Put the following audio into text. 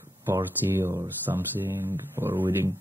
party or something or wedding.